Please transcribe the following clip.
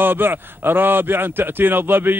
رابعا تأتينا الظبي.